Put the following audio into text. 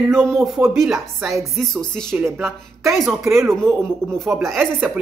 L'homophobie, là, ça existe aussi chez les Blancs. Quand ils ont créé le mot homophobe, là, est-ce que c'est pour